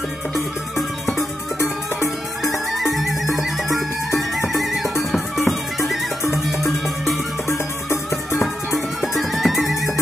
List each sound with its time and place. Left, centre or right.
2.4 s music: centre
7.4 s music: left
8.4 s music: centre